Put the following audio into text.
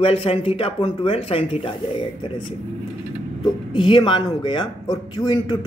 2L sine theta upon 2L sine theta आ जाएगा एक तरह से। तो ये मान हो गया। और Q into